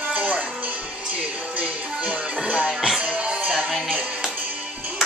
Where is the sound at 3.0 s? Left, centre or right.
Right.